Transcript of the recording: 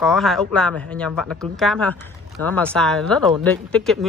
Có hai ốc lam này, anh em vặn nó cứng cáp ha. Nó mà xài rất ổn định, tiết kiệm.